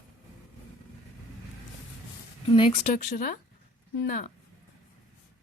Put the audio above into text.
Next ಅಕ್ಷರ ಣ.